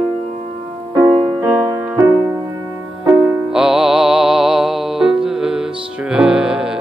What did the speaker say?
All the stress.